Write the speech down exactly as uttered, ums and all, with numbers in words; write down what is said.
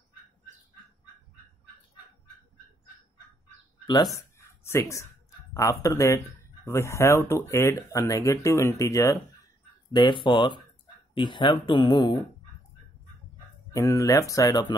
Plus six. After that we have to add a negative integer. Therefore we have to move in left side of